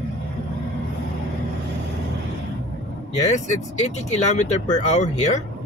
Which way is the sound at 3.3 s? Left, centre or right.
Left.